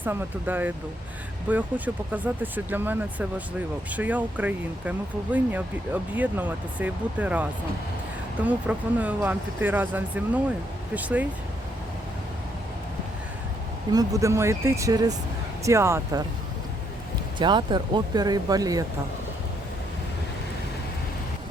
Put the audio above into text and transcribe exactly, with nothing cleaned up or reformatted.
Саме туди йду, бо я хочу показати, що для мене це важливо, що я українка, і ми повинні об'є- об'єднуватися і бути разом. Тому пропоную вам піти разом зі мною. Пішли. І ми будемо йти через театр. Театр опери і балета.